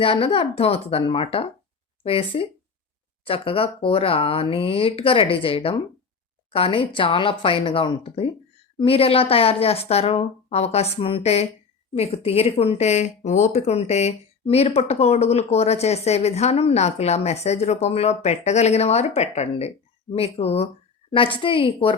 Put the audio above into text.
అన్నది అర్థమవుతుంది అన్నమాట. వేసి చక్కగా కూర నీట్గా రెడీ చేయడం, కానీ చాలా ఫైన్గా ఉంటుంది. మీరు ఎలా తయారు చేస్తారో అవకాశం ఉంటే, మీకు తీరికుంటే, ఓపిక ఉంటే మీరు పుట్టగొడుగులు కూర చేసే విధానం నాకు ఇలా మెసేజ్ రూపంలో పెట్టగలిగిన వారు పెట్టండి. మీకు నచ్చితే ఈ కూర.